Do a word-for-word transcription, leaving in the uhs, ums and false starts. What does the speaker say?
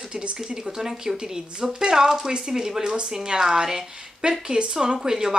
Tutti i dischetti di cotone che utilizzo, però questi ve li volevo segnalare perché sono quelli.